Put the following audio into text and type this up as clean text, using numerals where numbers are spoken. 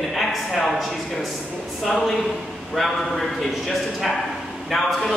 Exhale, and she's going to subtly round her rib cage just a tad. Now it's going to